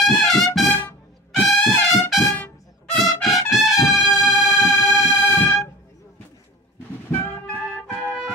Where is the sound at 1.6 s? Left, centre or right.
Centre.